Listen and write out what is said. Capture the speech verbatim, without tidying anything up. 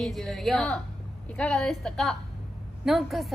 にじゅうよんいかがでしたか？なんかさ。